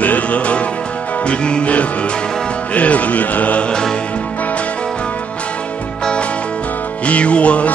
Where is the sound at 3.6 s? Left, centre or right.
Left.